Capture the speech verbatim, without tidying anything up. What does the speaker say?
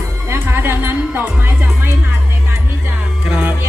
นะคะ ดังนั้นดอกไม้จะไม่ทันในการที่จะ ครับ เรีย